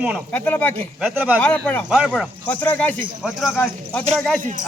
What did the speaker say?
வெத்தலை பாக்கு. வெத்தலை பாக்கு. வாழைப்பழம். வாழைப்பழம். 10 ரூபா காசு. 10 ரூபா காசு. 10 ரூபா காசு.